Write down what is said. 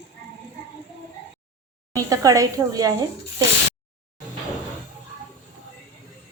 मी इथं कढई ठेवली आहे, तेल.